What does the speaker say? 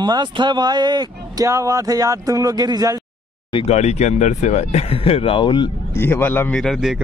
मस्त है भाई, क्या बात है यार, तुम लोग के रिजल्ट। गाड़ी के अंदर से भाई राहुल ये वाला मिरर देख।